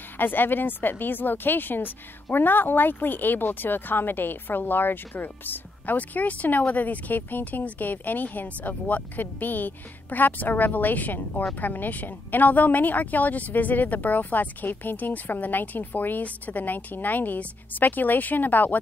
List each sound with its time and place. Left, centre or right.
0.2 s speech: left